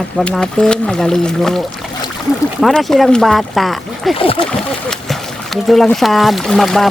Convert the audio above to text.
Natin, nagaligo. Para silang bata. Dito lang sa mababa.